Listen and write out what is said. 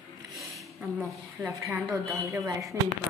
అమ్మో, left hand వద్దు, అలాగే వ్యాక్సిన్.